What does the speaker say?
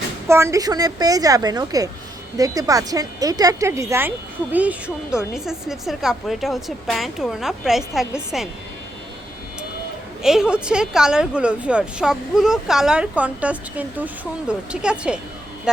কন্ডিশনে পেয়ে যাবেন। ওকে, দেখতে পাচ্ছেন এটা একটা ডিজাইন খুবই সুন্দর, নিচে স্লিপসের কাপড়, এটা হচ্ছে প্যান্ট ওড়না, প্রাইস থাকবে সেম। এই হচ্ছে কালারগুলো ভিউয়ার, সবগুলো কালার কন্ট্রাস্ট কিন্তু সুন্দর, ঠিক আছে।